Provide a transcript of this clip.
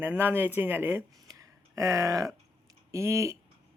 എന്താണെന്ന് വെച്ച് കഴിഞ്ഞാൽ ഈ